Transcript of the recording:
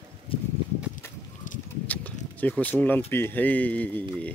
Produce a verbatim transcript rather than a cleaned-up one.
Chi khu sung lampi hei.